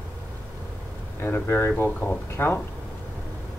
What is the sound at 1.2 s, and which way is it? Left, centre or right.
Speech, left.